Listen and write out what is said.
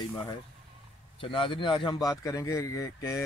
है। अच्छा नाज़रीन, आज हम बात करेंगे कि